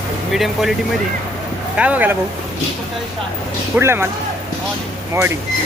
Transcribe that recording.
Medium क्वालिटीमध्ये. काय बघायला भाऊ? कुठला आहे माल? मोवाडी.